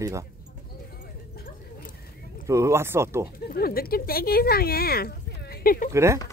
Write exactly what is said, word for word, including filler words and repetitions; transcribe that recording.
이가. 그 왔어 또. 느낌 되게 이상해. 그래?